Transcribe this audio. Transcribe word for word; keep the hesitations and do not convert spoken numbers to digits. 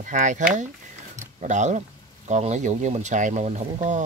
Thay thế nó đỡ lắm. Còn ví dụ như mình xài mà mình không có.